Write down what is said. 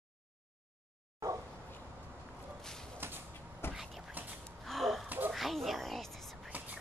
Hi there, pretty. Hi there, is this a pretty.